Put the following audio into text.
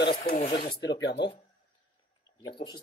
Teraz po ułożeniu styropianu, jak to wszystko.